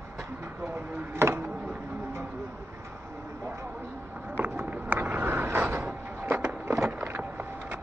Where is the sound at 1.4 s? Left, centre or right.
Right.